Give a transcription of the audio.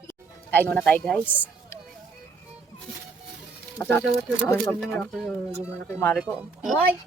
Kain muna tayo, guys. Kumare ko. Boy!